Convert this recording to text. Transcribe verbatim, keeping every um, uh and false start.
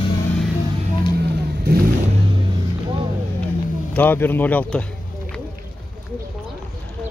Дагы бир ноль алты.